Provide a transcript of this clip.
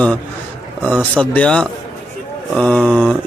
सध्या.